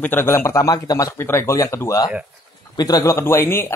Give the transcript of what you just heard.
Pintu regol yang pertama, kita masuk pintu regol yang kedua. Ya. Pintu regol kedua ini